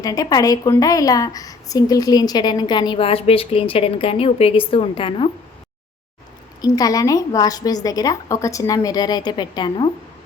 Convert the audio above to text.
ఏంటంటే పడేయకుండా ఇలా సింకులు క్లీన్ చేయడానికి కానీ wash base clean చేయడానికి కానీ ఉపయోగిస్తూ ఉంటాను. ఇంకా అలానే వాష్ బేస్ దగ్గర ఒక చిన్న మిర్రర్ అయితే పెట్టాను.